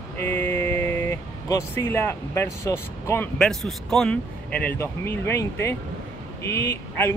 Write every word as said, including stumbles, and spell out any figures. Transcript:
Eh, Godzilla versus Kong, versus Kong en el dos mil veinte y algunos.